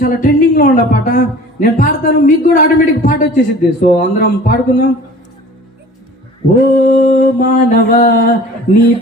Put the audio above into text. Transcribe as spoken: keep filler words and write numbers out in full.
చాలా ట్రెండింగ్ లో ఉన్న పాట నేను పాడతాను, మీకు కూడా ఆటోమేటిక్ పాట వచ్చేసిద్ది. సో అందరం పాడుకుందాం. ఓ మానవ నీ.